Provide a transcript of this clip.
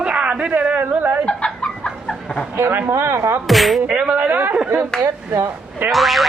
อ่านดิเนี่ยรุ่นอะไร M5 ครับ M อะไรนะ MS เนี่ย M อะไร?